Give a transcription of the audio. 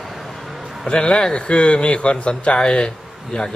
ประเด็นแรกก็คือมีคนสนใจ อยาก